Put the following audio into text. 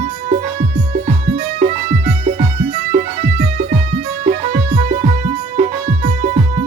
(no speech)